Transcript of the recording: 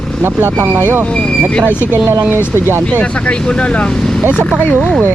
Naplatang kayo. Oo. Nag-tricycle na lang yung estudyante. Pinasakay ko na lang. Eh, saan pa kayo uuwi?